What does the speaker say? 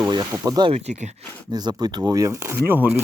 Я попадаю тільки, не запитував я в нього.